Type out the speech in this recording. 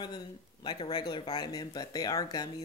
Than like a regular vitamin, but they are gummies.